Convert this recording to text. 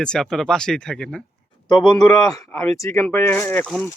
আপনারা পাশেই থাকেন না। তো বন্ধুরা, আমি চিকেন পাই এখন।